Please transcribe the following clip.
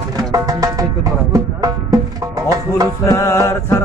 Oq bulutlar.